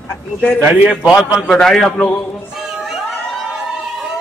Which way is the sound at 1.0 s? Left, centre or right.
Centre.